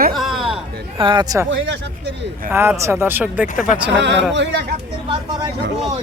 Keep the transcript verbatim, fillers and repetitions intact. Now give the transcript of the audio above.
আচ্ছা মহিলা সাতকেরি। আচ্ছা দর্শক দেখতে পাচ্ছেন আপনারা। মহিলা সাতকেরি বার করাই সব।